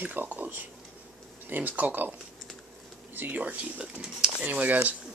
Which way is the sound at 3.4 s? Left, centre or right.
Right.